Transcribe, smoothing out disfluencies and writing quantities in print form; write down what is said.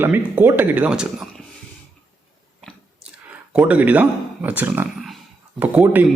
எல்லாமே கோட்டை கட்டி தான் வச்சுருந்தாங்க. கோட்டை கட்டி தான் வச்சுருந்தாங்க. இப்போ கோட்டை.